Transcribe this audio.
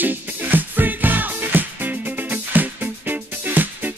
Freak out.